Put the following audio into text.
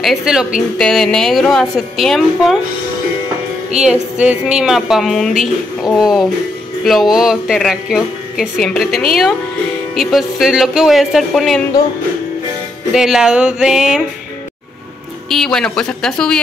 Este lo pinté de negro hace tiempo. Y este es mi mapamundi o globo terráqueo que siempre he tenido. Y pues es lo que voy a estar poniendo del lado de... Y bueno, pues acá subí.